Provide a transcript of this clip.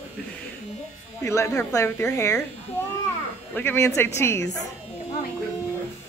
You letting her play with your hair? Yeah. Look at me and say cheese. Mommy.